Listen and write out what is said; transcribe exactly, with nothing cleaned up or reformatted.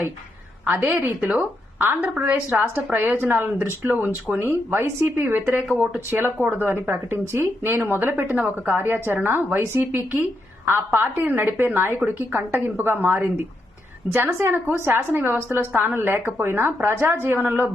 అదే రీతిలో ఆంధ్రప్రదేశ్ రాష్ట్ర ప్రయోజనాలను దృష్టిలో ఉంచుకుని వైసీపీ వ్యతిరేక ఓటు చీలకూడదు అని ప్రకటించి నేను మొదలుపెట్టిన ఒక కార్యాచరణ వైసీపీకి, ఆ పార్టీని నడిపే నాయకుడికి కంటగింపుగా మారింది. జనసేనకు శాసన వ్యవస్థలో స్థానం లేకపోయినా ప్రజా జీవనంలో.